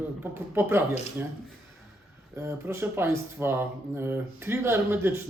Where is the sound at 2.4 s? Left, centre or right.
Centre.